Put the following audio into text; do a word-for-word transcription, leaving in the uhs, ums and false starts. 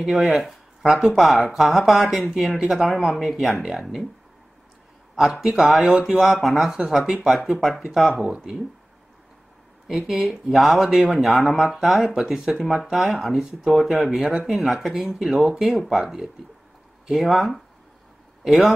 ඔය රතු පා කහ පාටින් තියෙන ටික තමයි මම මේ කියන්න යන්නේ. අත්ති කායෝතිවා පනස්ස සති පච්චුපට්ඨිතා හෝති. ඒකේ යාව දේව ඥානමත්තාය ප්‍රතිස්සතිමත්තාය අනිසිතෝච විහෙරති නච කිංචි ලෝකේ උපාදීයති. එවං එවං.